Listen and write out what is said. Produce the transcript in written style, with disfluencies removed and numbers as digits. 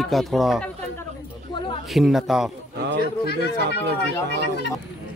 का थोड़ा खिन्नता।